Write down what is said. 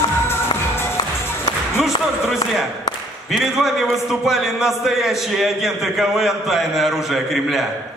Ну что ж, друзья, перед вами выступали настоящие агенты КВН «Тайное оружие Кремля».